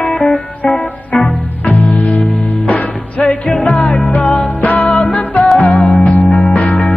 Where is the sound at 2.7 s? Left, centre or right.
Left.